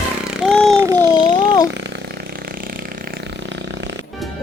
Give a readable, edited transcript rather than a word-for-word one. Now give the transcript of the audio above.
โอ้โห